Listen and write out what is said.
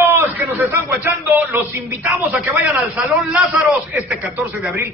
Que nos están guachando, los invitamos a que vayan al Salón Lázaros este 14 de abril.